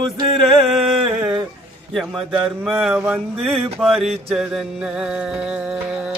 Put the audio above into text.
உசுர யம தர்ம வந்து பறிச்சதென்ன?